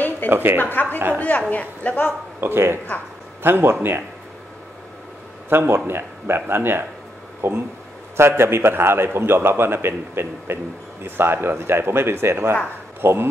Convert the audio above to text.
แต่นี่คือบังคับให้เขาเลือกเนี่ยแล้วก็ โอเค ค่ะ ทั้งหมดเนี่ยแบบนั้นเนี่ย ผมถ้าจะมีปัญหาอะไรผมยอมรับว่านั่นเป็นดีไซน์เป็นการตัดสินใจ ผมไม่ปฏิเสธนะว่า ค่ะ ผม